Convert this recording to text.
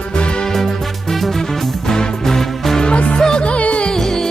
Ma sugay.